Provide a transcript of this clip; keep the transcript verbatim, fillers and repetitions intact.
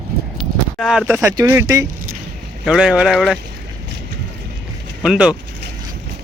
അടുത്ത സച്ചുവിന് കിട്ടി. എവിടെ എവിടെ എവിടെ ഉണ്ടോ?